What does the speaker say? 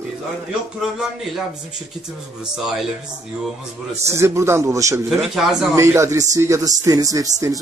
Aynen. Yok, problem değil ya, bizim şirketimiz burası, ailemiz, yuvamız burası. Size buradan da ulaşabilirler. Tabii ki her zaman. Mail adresi ya da siteniz, web siteniz.